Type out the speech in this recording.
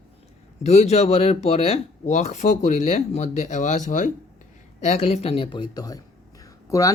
দুই জবরের পরে ওয়াকফ করিলে মধ্যে আওয়াজ হয়, এক আলিফ টানিয়ে পড়িতে হয়। কোরআন।